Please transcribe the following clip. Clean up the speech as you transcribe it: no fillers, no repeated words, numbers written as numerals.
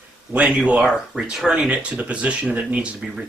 when you are returning it to the position that it needs to be